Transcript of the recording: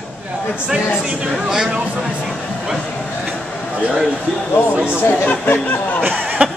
It's I see him there earlier, and all of a sudden I see what? Oh, he's taking a big.